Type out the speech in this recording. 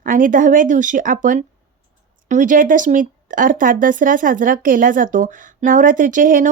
आणि 10व्या दिवशी आपण विजयदशमी अर्थात दसरा साजरा केला जातो. नवरात्रीचे हे 9.